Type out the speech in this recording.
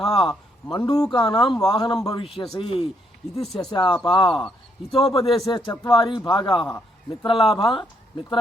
మండూకానాం వాహనం భవిష్యసి ఇది శశాప. హితోపదేశే చత్వారి భాగాః: మిత్రలాభ, మిత్ర.